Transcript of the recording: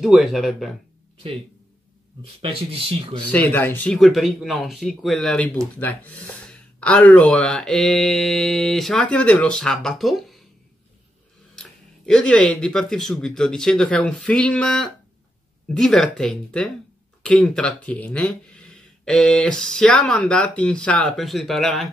2 sarebbe. Sì, specie di sequel. Sì, dai, un sequel per no, un sequel reboot, dai. Allora, siamo andati a vederlo sabato. Io direi di partire subito dicendo che è un film divertente, che intrattiene. Siamo andati in sala, penso di parlare anche